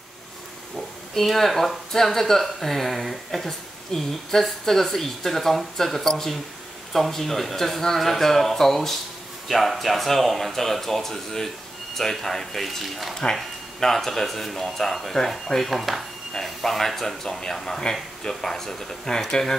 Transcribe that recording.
因为我这样这个，X 以这个是以这个中心点，就是它的那个轴。假设我们这个桌子是这一台飞机哈，那这个是哪吒灰空白，哎，放在正中央嘛，就白色这个。哎，对，那。